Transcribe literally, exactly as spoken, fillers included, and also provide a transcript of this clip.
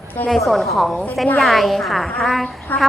ในส่วนของเส้นใยค่ะ ถ้าถ้า